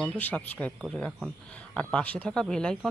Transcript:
বন্ধু সাবস্ক্রাইব করে রাখুন, আর পাশে থাকা বেল আইকন।